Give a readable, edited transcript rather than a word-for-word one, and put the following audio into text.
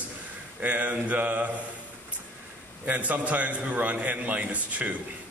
And sometimes we were on N-2.